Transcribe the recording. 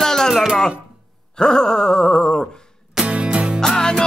La la la la. I know.